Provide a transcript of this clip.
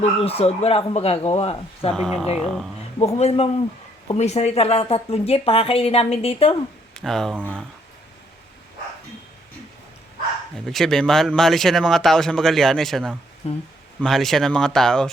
Bubunsod, wala akong magagawa. Sabi niya gayon. Bukod mo naman, kumisa ni talaga tatlong jeep, pakakainin namin dito. Oo nga. Ibig sabihin, mahal siya ng mga tao sa Magallanes, ano? Hmm? Mahal siya ng mga tao.